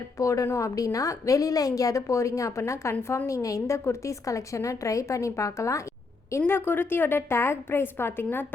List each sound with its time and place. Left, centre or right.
0.2 s a woman's voice: left
6.5 s a woman's voice: left